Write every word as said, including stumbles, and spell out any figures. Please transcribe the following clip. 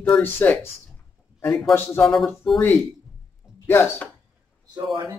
thirty-six. Any questions on number three? Yes? So I didn't.